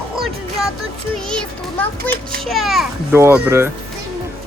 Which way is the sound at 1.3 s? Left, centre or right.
Centre.